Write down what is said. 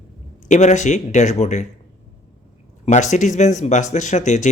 এবার আসি ড্যাশবোর্ডে। মার্সিডিজ বেঞ্জ বাসের সাথে যে